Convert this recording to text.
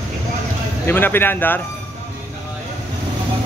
Hindi mo na pinandar?